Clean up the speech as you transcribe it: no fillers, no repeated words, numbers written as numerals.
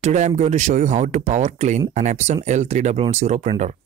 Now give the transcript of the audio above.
Today I am going to show you how to power clean an Epson L3110 printer.